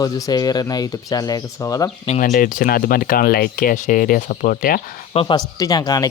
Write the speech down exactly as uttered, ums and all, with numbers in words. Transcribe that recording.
Soju Xavier എന്ന YouTube ചാനലിലേക്ക് സ്വാഗതം. നിങ്ങൾ എന്റെ യൂട്യൂബ് ചാനൽ ആദ്യമായിട്ട് കാണാൻ ലൈക്ക് ചെയ്യുക, ഷെയർ ചെയ്യുക, സപ്പോർട്ട് ചെയ്യുക. അപ്പോൾ ഫസ്റ്റ് ഞാൻ.